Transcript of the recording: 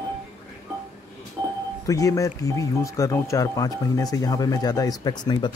तो ये मैं टीवी यूज़ कर रहा हूँ 4-5 महीने से। यहाँ पे मैं ज़्यादा स्पेक्स नहीं बता।